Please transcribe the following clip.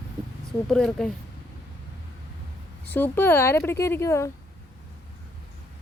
Super ചെറുക്കൻ. Soup ആരെ പിടിക്കാതിരിക്കുവാ?